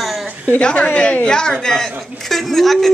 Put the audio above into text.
Y'all heard that. Y'all heard that. I couldn't.